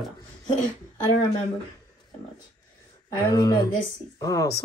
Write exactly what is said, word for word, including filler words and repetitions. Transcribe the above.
I don't remember that much. I only know this season. Oh,